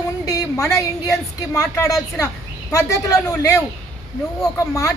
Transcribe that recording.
ఉండి మన ఇండియన్స్కి మాట్లాడాల్సిన పద్ధతిలో నువ్వు లేవు. నువ్వు ఒక మాట.